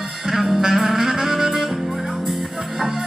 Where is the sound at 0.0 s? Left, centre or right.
Centre.